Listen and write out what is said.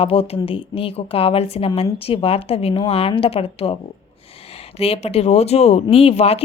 రాబోతుంది. నీకు కావలసిన మంచి వార్త విను, ఆనందపడతావు. రేపటి రోజు నీ వాకి.